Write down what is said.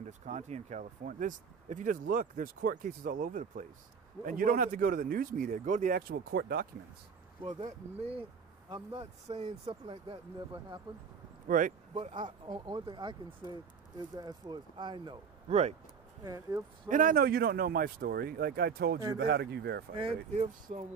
Disconti in California. If you just look, there's court cases all over the place. And you don't have to go to the news media. Go to the actual court documents. Well, that may, I'm not saying something like that never happened. Right. But only thing I can say is that as far as I know. Right. And if and I know you don't know my story. Like I told you, but how do you verify it? And if someone